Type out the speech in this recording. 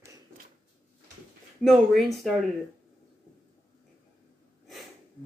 No, Rain started it.